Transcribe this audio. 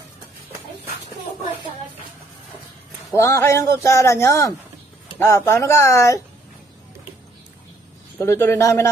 Kuha nga kayo ng kutsara nyo. Ah, paano guys? Tuloy-tuloy namin.